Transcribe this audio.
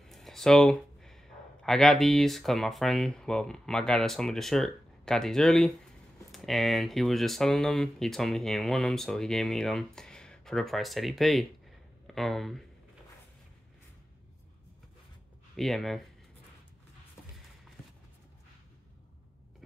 So I got these because my friend, well, my guy that sold me the shirt, got these early, and he was just selling them. He told me he didn't want them, so he gave me them for the price that he paid. Yeah, man.